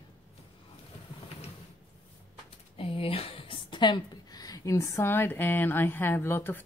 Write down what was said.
A stamp inside, and I have a lot of